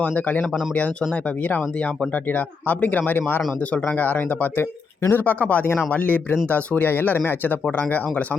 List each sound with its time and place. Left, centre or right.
0.0 s speech: left
2.6 s speech: left